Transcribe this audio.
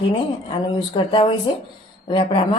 આનો યુઝ કરતા હોય છે. હવે આપણે આમાં.